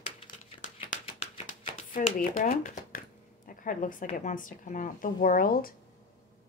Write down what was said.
For Libra, that card looks like it wants to come out. The World.